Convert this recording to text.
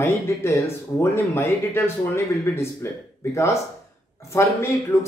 My details, only my details only will be displayed, because for me it looks.